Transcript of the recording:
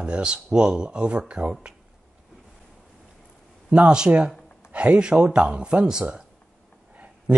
This wool overcoat. 那些黑手党分子。